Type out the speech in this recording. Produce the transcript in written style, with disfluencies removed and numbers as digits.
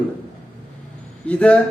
ഇത്.